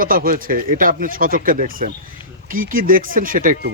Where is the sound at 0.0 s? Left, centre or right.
Right.